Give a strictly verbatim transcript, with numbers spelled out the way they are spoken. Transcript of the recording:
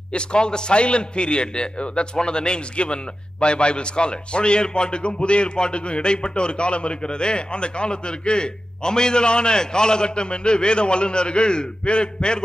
is called the silent period. Uh, That's one of the names given by Bible scholars. பழைய ஏற்பாட்டுக்கும் புதிய ஏற்பாட்டுக்கும் இடைப்பட்ட ஒரு காலம் இருக்கிறதே, அந்த காலத்திற்கு அமைதலான காலகட்டம் என்று வேத வல்லுநர்கள் பெயர் பெயர்.